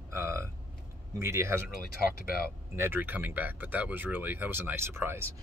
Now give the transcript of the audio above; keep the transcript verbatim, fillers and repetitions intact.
Uh, media hasn't really talked about Nedry coming back, but that was really, that was a nice surprise.